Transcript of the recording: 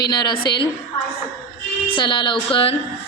Winner असेल? चला लवकर.